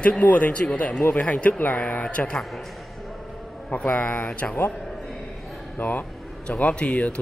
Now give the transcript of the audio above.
Thức mua thì anh chị có thể mua với hình thức là trả thẳng hoặc là trả góp. Đó, trả góp thì thủ